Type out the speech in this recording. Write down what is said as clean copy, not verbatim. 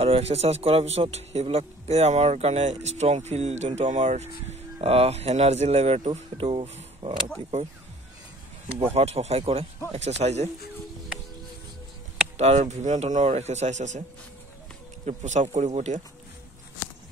আৰু এক্সাৰচাইজ কৰাৰ পিছত সেইবিলাকে আমাৰ কাৰণে ষ্ট্ৰং ফিল, যোনটো আমাৰ এনাৰ্জি লেভেলটো, সেইটো কি কয়, বঢ়াত সহায় কৰে এক্সাৰচাইজে। তাৰ বিভিন্ন ধৰণৰ এক্সাৰচাইজ আছে। প্ৰস্ৰাৱ কৰিব এতিয়া।